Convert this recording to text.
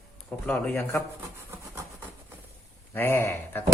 ครบรอบหรือยังครับ แน่ถ้าครบ